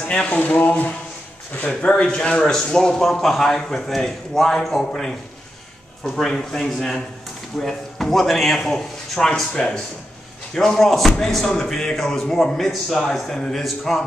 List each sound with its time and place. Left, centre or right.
0.1 s speech: left
1.9 s a man's voice: centre
6.1 s a man's voice: centre
9.3 s a man's voice: centre